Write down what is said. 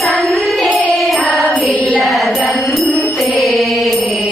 ಸಂದೇಹವಿಲ್ಲದಂತೆ.